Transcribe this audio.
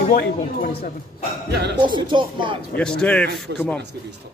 He wanted 127. Yeah, Boss it up, man. Yes, Dave, come on.